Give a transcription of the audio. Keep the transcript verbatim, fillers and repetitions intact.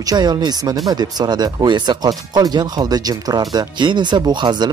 Ayolning ismi nima deb so'radi. U esa qotib qolgan holda jim turardi. Keyin esa bu hazil.